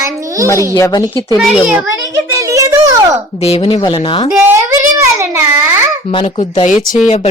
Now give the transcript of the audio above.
మరి ఎవనికి తెలియవు. ఎవరికి తెలియదు. దేవుని వలన దేవుని వలన మనకు దయచేయబడి.